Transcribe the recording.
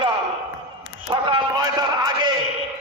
সকাল 9টার আগে।